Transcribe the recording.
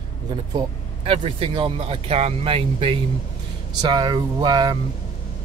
I'm going to put everything on that I can, main beam. So.